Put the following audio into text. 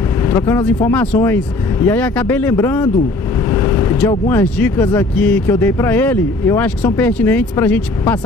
Trocando as informações. E aí acabei lembrando de algumas dicas aqui que eu dei para ele. Eu acho que são pertinentes para a gente passar.